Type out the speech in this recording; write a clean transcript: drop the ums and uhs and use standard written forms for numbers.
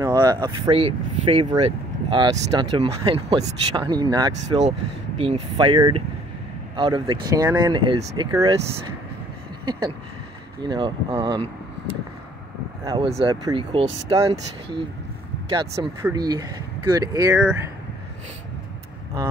A favorite stunt of mine was Johnny Knoxville being fired out of the cannon as Icarus. And, you know, that was a pretty cool stunt. He got some pretty good air.